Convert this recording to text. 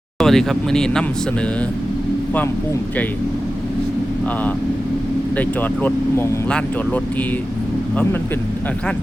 สวัสดีครับมื้อนี้นำเสนอ ความภูมิใจ ได้จอดรถหมองลานจอดรถที่มันเป็นอาคาร